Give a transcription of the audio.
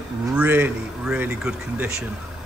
Really, really good condition.